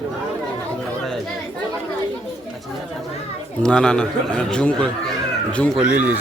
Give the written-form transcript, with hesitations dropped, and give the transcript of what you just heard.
না না না, জুম করে নিয়ে।